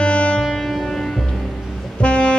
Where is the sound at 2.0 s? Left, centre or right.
Left.